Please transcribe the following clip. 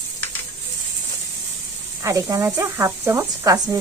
আর এখানে আছে হাফ চামচ কাশ্মীরি।